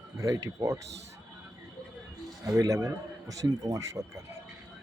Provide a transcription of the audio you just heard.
Variety pots available. Asim Kumar Sarkar.